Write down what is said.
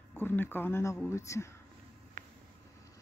Курника, а не на вулиці.